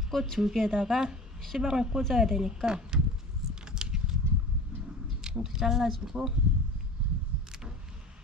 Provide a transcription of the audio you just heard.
꽃 줄기에다가 씨방을 꽂아야 되니까 좀 더 잘라주고.